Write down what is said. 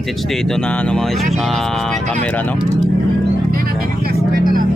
Vintage dito na ano mga iso sa camera, no. Yan.